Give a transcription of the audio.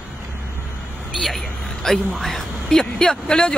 哎呀呀呀！哎呀妈呀！哎呀呀，要撩脚。